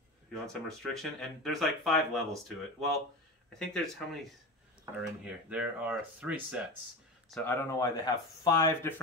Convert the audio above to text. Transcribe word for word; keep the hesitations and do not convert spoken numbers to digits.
If you want some restriction, and there's like five levels to it. Well, I think there's, how many are in here? There are three sets. So I don't know why they have five different.